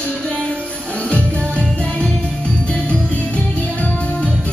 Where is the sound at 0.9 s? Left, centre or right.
Left.